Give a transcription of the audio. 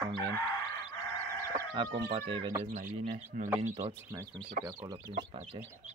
Cum vin. Acum poate îi vedeți mai bine, nu vin toți, mai sunt și pe acolo prin spate.